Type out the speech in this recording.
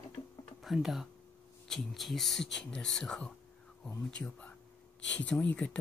碰到紧急事情的时候，我们就把其中一个。